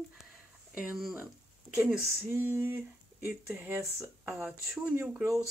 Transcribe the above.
And can you see it has two new growths?